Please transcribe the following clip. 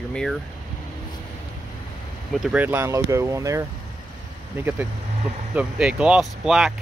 Your mirror with the Redline logo on there. And you get the gloss black.